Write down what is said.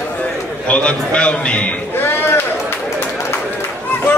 Olugbomi.